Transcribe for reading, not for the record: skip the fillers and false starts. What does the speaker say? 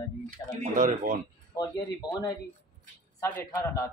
जी। Honda reborn. और ये reborn है जी, 18.5 लाख।